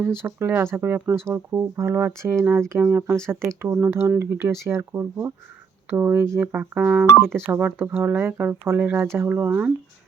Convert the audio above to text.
সকলে? আশা করি আপনারা সবাই খুব ভালো আছেন। আজকে আমি আপনাদের সাথে একটু অন্য ধরনের ভিডিও শেয়ার করব। তো এই যে পাকা আম খেতে সবার তো ভালো লাগে, কারণ ফলের রাজা হলো আম।